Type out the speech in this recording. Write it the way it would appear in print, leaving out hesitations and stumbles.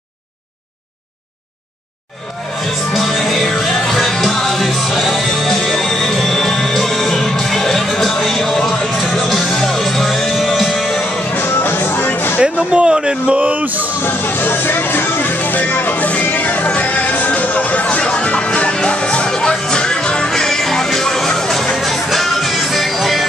In the morning, Moose.